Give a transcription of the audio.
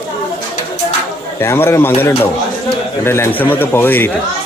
Camera മങ്ങലുണ്ടാവും, എന്റെ ലെൻസുമൊക്കെ പുക കയറിയിട്ട്.